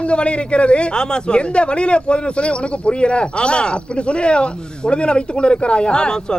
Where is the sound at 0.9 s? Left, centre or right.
Left.